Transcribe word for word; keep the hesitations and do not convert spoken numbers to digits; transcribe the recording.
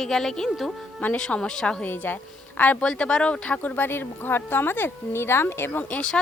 গেলে কিন্তু মানে সমস্যা হয়ে যায়। আর বলতে পারো ঠাকুরবাড়ির ঘর তো আমাদের নিরাম এবং এশা।